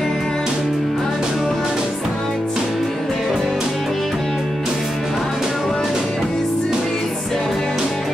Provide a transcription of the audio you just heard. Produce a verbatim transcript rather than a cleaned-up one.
I know what it's like to be living. I know what it is to be sad.